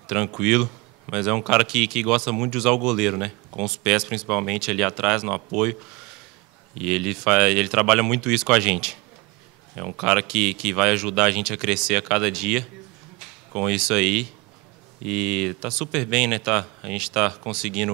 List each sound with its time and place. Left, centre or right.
0.0 s speech: centre